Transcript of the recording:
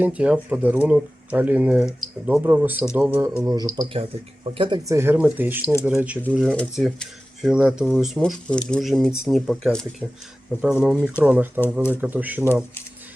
Я в подарунок калійне добриво садове ложу пакетик. Пакетик цей герметичний, до речі, дуже оці фіолетовою смужкою, дуже міцні пакетики. Напевно, в мікронах там велика товщина.